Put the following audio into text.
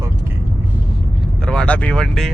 Okay, तर वाडा भिवंडी.